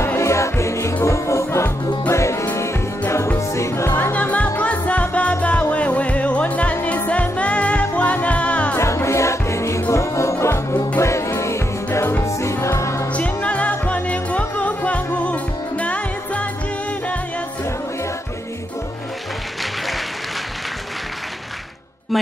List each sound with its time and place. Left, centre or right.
0.0 s music: left; by 8.7 s centre
8.7 s music: left
13.1 s music: centre
22.1 s music: centre